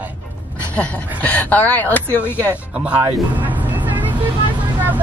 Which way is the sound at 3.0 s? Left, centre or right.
Right.